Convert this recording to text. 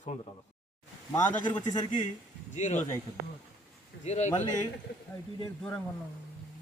మా దగ్గరికి వచ్చేసరికి క్లోజ్ అవుతుంది. మళ్ళీ దూరంగా ఉన్నాం.